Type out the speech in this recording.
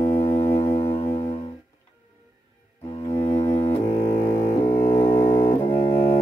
(no speech)